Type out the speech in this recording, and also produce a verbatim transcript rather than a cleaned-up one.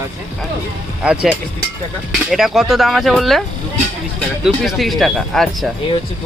আছে। আচ্ছা, তিরিশ টাকা। এটা কত দাম আছে বললে? দু পিস তিরিশ টাকা। দু পিস তিরিশ টাকা, আচ্ছা। এই হচ্ছে।